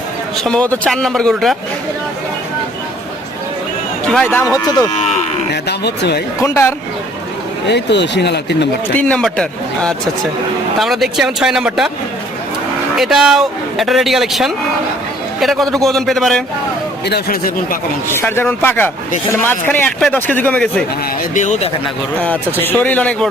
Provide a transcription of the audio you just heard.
সম্ভবত 4 নাম্বার গরুটা। কি ভাই, দাম হচ্ছে তো? হ্যাঁ, দাম হচ্ছে ভাই। কোনটার? এই তো সিঙ্গালার 3 নম্বরটা। 3 নাম্বারটার। আচ্ছা আচ্ছা, তা আমরা দেখছি এখন 6 নাম্বারটা। এটাও একটা রেডি কালেকশন। এটা কতটুকু ওজন পেতে পারে? এটা 4.5 মণ পাকা মাংস। 4.5 মণ পাকা। তাহলে মাঝখানে একটাই 10 কেজি কমে গেছে। হ্যাঁ, দেহ দেখেন না গরু। আচ্ছা আচ্ছা, শরীর অনেক বড়।